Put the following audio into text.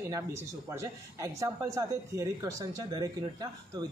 એના બેસિસ ઉપર છે. એક્ઝામ્પલ સાથે થિયરી ક્વેશ્ચન છે દરેક યુનિટના. તો.